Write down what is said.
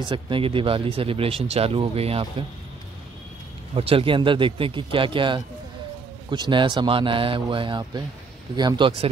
सकते हैं कि दिवाली सेलिब्रेशन चालू हो गई यहाँ पे। और चल के अंदर देखते हैं कि क्या क्या कुछ नया सामान आया हुआ है यहाँ पे, क्योंकि हम तो अक्सर।